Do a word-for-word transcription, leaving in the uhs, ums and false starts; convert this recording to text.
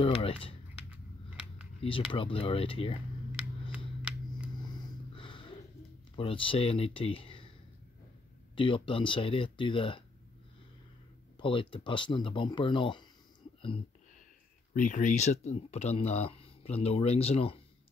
They're alright. These are probably alright here. But I'd say I need to do up the inside of it, do the pull out the piston and the bumper and all, and re-grease it and put on the put on the O-rings and all.